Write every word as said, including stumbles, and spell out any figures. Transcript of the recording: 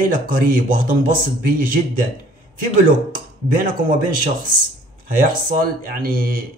لك قريب وهتنبسط بيه جدا. في block بينكم وبين شخص هيحصل يعني.